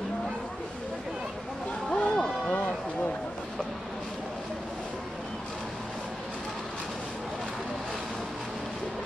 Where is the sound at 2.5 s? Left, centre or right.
Left.